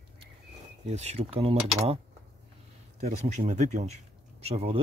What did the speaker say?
Jest śrubka numer 2. Teraz musimy wypiąć przewody.